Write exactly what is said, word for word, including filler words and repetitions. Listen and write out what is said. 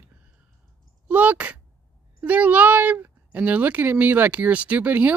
Look, they're live. And they're looking at me like you're a stupid human.